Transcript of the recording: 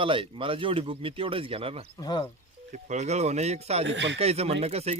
मला जेवढी भूक मी तेवढंच घेणार ना. ते फळगळ होणं एक साहजिक, पण काहीच म्हणणं कसं आहे.